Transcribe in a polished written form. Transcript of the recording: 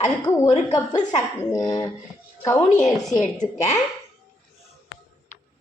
அதுக்கு 1 கப்பு கவுனி அரிசி எடுத்துக்கேன்.